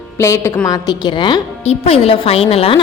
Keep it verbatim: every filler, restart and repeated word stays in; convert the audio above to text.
பிளேட்டுக்கு மாற்றிக்கிறேன். இப்போ இதில் ஃபைனலாக.